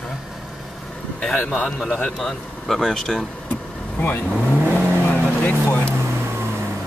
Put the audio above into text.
Ey, halt mal an, Malle, halt mal an. Bleib mal hier stehen. Guck mal, hier. Guck mal, dreht voll.